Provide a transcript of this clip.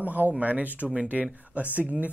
Somehow managed to maintain a significant